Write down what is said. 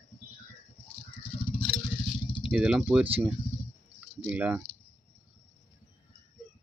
இதெல்லாம் போயிடுச்சுங்க, பார்த்தீங்களா?